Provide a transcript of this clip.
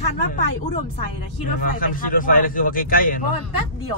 ຄັນວ່າໄປອຸດົມໄຊນະ ຂີ່ລົດໄຟໄປ ຄັນຂີ່ລົດໄຟແລ້ວຄືວ່າໃກ້ໆ ເພາະມັນແປັບດຽ